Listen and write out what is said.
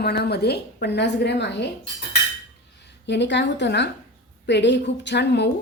प्रमाणामध्ये 50 ग्रॅम आहे. याने काय होतं ना, पेढे खूप छान मऊ.